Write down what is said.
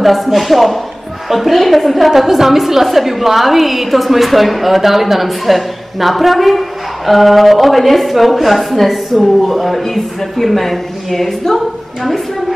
Da smo to, otprilike sam to ja tako zamislila sebi u glavi i to smo isto dali da nam se napravi. Ove ljestve ukrasne su iz firme Gnijezdo, ja mislim.